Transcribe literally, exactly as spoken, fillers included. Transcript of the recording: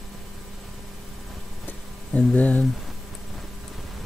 And then.